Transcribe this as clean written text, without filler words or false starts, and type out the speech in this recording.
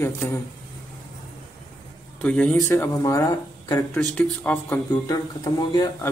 कहते हैं। तो यहीं से अब हमारा characteristics of computer खत्म हो गया।